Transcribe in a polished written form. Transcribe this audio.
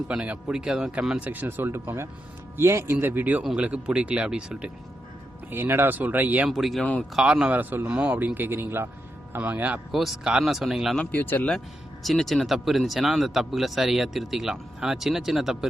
பண்ணுங்கள். பிடிக்காதவங்க comment section சொல்லிட்டு போங்க, ஏன் இந்த வீடியோ உங்களுக்கு பிடிக்கல அப்படின்னு சொல்லிட்டு. என்னடா சொல்கிற, ஏன் பிடிக்கலன்னு ஒரு காரணம் வேறு சொல்லணுமோ அப்படின்னு கேட்குறீங்களா? ஆமாங்க, அப்கோர்ஸ் காரணம் சொன்னீங்களா தான் ஃப்யூச்சரில் சின்ன சின்ன தப்பு இருந்துச்சுன்னா அந்த தப்புகளை சரியாக திருத்திக்கலாம். ஆனால் சின்ன சின்ன தப்பு.